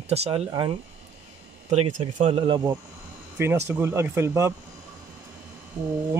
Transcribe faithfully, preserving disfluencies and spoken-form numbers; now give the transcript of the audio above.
تسأل عن طريقة إقفال الأبواب. في ناس تقول أقفل الباب.